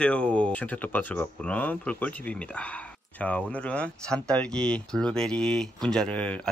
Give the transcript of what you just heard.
안녕하세요. 생태텃밭을 가꾸는 풀꿀TV입니다. 자, 오늘은 산딸기 블루베리 분자를